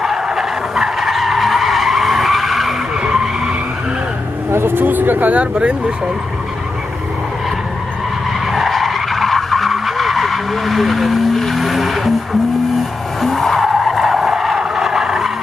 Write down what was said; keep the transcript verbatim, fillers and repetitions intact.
Also Tschussiger kann ja brennt schon.